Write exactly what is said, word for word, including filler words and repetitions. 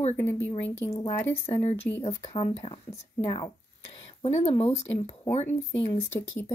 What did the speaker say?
We're going to be ranking lattice energy of compounds. Now, one of the most important things to keep